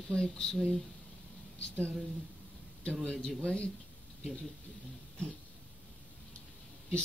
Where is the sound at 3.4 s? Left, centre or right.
Left.